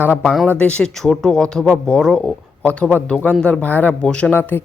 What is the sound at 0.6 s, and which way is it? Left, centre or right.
Speech, left.